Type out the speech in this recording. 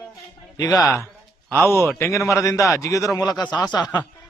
ಈಗ ಹಾವು ತೆಂಗಿನ ಮರದಿಂದ ಜಿಗಿದ್ರ ಮೂಲಕ ಸಾಹಸ.